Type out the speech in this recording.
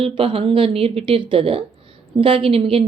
ಹಂಗೆ ನೀರು ಬಿಟ್ಟಿರ್ತದೆ. ಹಾಗಾಗಿ ನಿಮಗೆ.